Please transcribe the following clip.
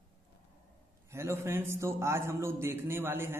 Hello friends, तो आज हम लोग देखने वाले हैं।